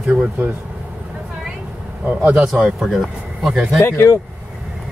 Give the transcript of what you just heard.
If you would, please. I'm sorry? Oh, that's all right. Forget it. Okay, thank you.